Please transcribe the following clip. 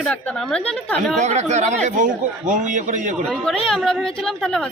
Doctor আমরা জানি তাহলে আমি কোয়াক ডাক্তার আমাকে বহু বহু ইয়ে করে ওই করেই আমরা ভেবেছিলাম তাহলে।